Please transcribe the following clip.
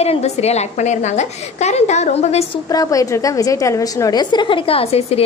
பேரன்பு serial act பண்ணியிருந்தாங்க. கரண்டாக ரொம்பவே சூப்பராக போயிட்டு இருக்க விஜய் டெலிவிஷனோடைய சிறகடிக்க ஆசை சீரியல்.